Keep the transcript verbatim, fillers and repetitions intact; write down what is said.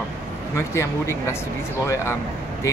Ich möchte ermutigen, dass du diese Woche ähm, den